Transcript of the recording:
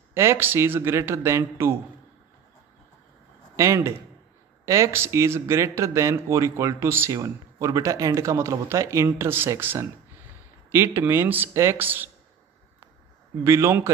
X is greater than 2 and x is greater than or equal to 7। और बेटा and का मतलब होता है intersection. It means x belong।